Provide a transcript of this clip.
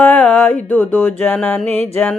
ದುದು ಜನನಿ.